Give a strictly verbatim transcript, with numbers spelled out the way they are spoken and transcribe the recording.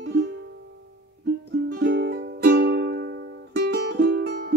(no speech)